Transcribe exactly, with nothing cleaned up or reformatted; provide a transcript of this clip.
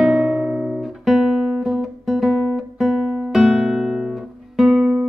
(no speech)